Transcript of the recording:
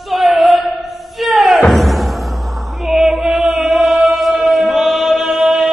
Silent! Yes! More.